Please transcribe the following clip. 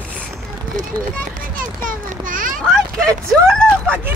¡Ay, qué chulo, Joaquín!